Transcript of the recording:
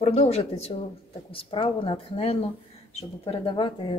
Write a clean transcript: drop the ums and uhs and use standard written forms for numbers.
Продовжити цю таку справу натхненно, щоб передавати.